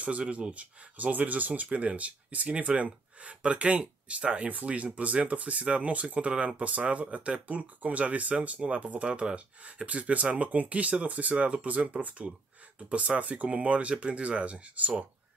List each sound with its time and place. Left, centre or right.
0.0 s speech: right